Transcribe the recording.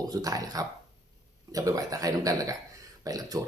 งสุดท้ายแล้วครับ เดี๋ยวไปไหว้ตาไคร่นำกันแล้วก็ไปรับโชค